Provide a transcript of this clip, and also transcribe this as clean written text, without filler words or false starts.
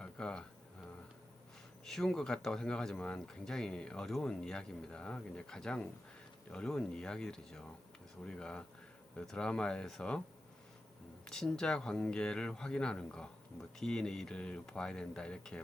가 쉬운 것 같다고 생각하지만 굉장히 어려운 이야기입니다. 굉장히 가장 어려운 이야기들이죠. 그래서 우리가 그 드라마에서 친자 관계를 확인하는 거, 뭐 DNA를 봐야 된다 이렇게.